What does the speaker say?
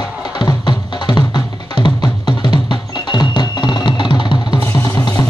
(no speech)